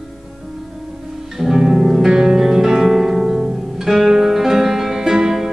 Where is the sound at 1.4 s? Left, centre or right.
Centre.